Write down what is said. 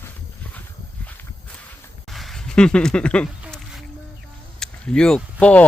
육포.